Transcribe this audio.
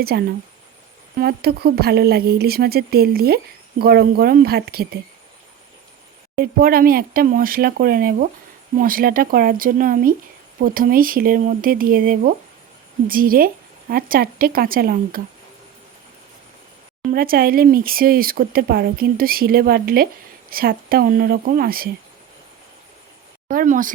জানাও। আমার তো খুব ভালো লাগে ইলিশ মাছের তেল দিয়ে গরম গরম ভাত খেতে। এরপর আমি একটা মশলা করে নেব। মশলাটা করার জন্য আমি প্রথমেই শিলের মধ্যে দিয়ে দেব জিরে আর 4টে কাঁচা লঙ্কা। তোমরা চাইলে মিক্সিও ইউজ করতে পারো, কিন্তু শিলে বাটলে স্বাদটা অন্যরকম আসে। এবার মশলা।